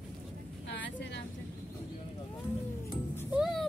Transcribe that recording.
हाँ, ऐसे आराम से।